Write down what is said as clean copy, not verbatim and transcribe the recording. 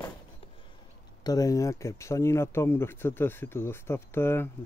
Tady je nějaké psaní na tom, kdo chcete, si to zastavte.